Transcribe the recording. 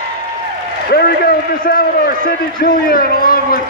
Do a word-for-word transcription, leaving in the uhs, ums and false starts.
There we go, Miss Amador, Cindy Julian, along with